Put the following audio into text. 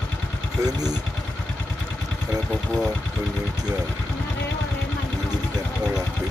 Eni Kara Papua Indonesia mendirikan olah.